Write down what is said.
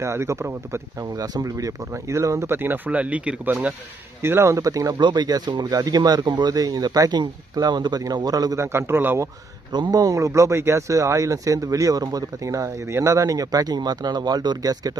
அதுக்கப்புறம் வந்து பார்த்தீங்கன்னா உங்களுக்கு அசம்பிள் வீடியோ போடுறேன். இதில் வந்து பார்த்தீங்கன்னா ஃபுல்லாக லீக் இருக்குது பாருங்கள். இதெல்லாம் வந்து பார்த்தீங்கன்னா flow by case உங்களுக்கு அதிகமாக இருக்கும்போது இந்த பேக்கிங்லாம் வந்து பார்த்தீங்கன்னா ஓரளவுக்கு தான் கண்ட்ரோல் ஆகும். ரொம்ப உங்களுக்கு flow by case ஆயிலும் சேர்ந்து வெளியே வரும்போது பார்த்தீங்கன்னா இது என்ன தான் நீங்கள் பேக்கிங் மாற்றினாலும் வால்டோர் கேஸ்கெட்டோ.